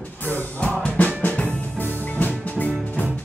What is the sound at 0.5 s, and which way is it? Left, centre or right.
Music, left.